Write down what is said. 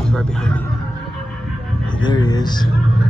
He's right behind me. And there he is.